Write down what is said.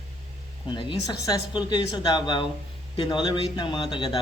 Kung naging successful kayo sa Davao, tinolerate ng mga taga.